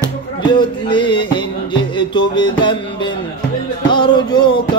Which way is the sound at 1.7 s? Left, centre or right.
Centre.